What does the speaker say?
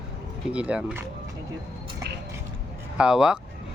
Sige lang. Thank you. Hawak.